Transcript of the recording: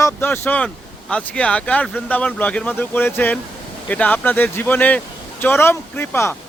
দর্শন আজকে আকাশ বৃন্দাবন ব্লগের মাধ্যমে করেছেন, এটা আপনাদের জীবনে চরম কৃপা।